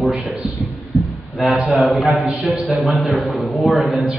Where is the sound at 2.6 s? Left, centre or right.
Right.